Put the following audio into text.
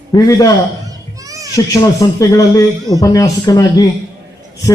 ವಿವಿಧ ಶಿಕ್ಷಣ ಸಂಸ್ಥೆಗಳಲ್ಲಿ ಉಪನ್ಯಾಸಕನಾಗಿ.